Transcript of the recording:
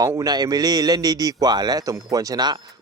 ของอูไนเอเมรี่เล่นได้ดีกว่าและสมควรชนะ